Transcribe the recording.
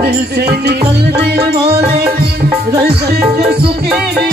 दिल से निकलने वाले रास्ते को सुखी।